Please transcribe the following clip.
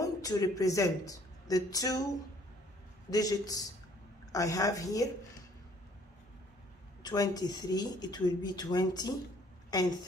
To represent the two digits I have here, 23, it will be 20 and.